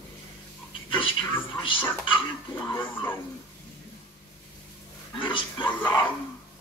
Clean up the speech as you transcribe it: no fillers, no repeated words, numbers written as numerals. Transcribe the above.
Qu'est-ce qui est le plus sacré pour l'homme là-haut? N'est-ce pas l'âme?